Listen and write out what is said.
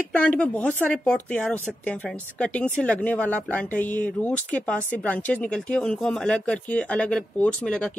एक प्लांट में बहुत सारे पॉट तैयार हो सकते हैं फ्रेंड्स। कटिंग से लगने वाला प्लांट है ये। रूट्स के पास से ब्रांचेज निकलती है, उनको हम अलग करके अलग अलग पॉट्स में लगा के।